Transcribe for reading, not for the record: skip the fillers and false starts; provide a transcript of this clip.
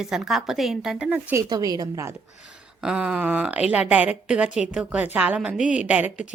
కాకపోతే ఏంటంటే నాకు చేతితో వేయడం రాదు. ఇలా డైరెక్ట్గా చేతితో చాలామంది డైరెక్ట్.